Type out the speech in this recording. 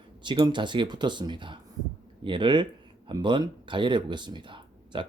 지금 자석에 붙었습니다. 얘를 한번 가열해 보겠습니다. 자,